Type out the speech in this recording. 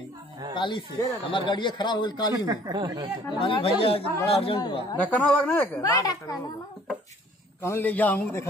काली से हमार गाड़िया खराब हो गई काली में। काली भैया बड़ा अर्जेंट बा। ढक्कन बाग ना एक। कौन ले जा हमहू देखा।